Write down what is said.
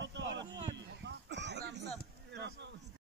Sam, sam.